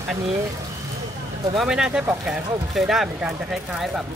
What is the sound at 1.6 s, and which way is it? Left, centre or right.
Speech, centre.